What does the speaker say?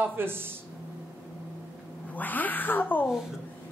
Office. Wow.